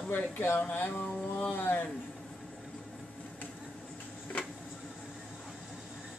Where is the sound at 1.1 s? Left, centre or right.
Left.